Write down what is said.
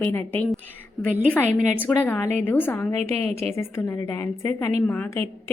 అయిపోయినట్టే. వెళ్ళి 5 మినిట్స్ కూడా కాలేదు, సాంగ్ అయితే చేసేస్తున్నారు డ్యాన్స్. కానీ మాకైతే.